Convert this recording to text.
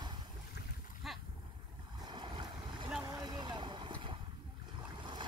Ha. Ilang ko lagi.